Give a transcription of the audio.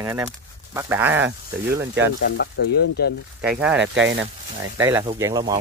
Anh em bắt đã ha, từ dưới lên trên. Cành bắt từ dưới lên trên. Cây khá là đẹp cây anh em. Đây là thuộc dạng lô 1.